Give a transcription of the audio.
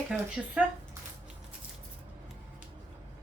Ölçüsü.